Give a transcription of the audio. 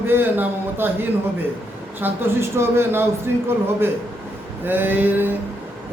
না মমতাহীন হবে, শান্তশিষ্ট হবে না উচ্ছৃঙ্খল হবে, এই।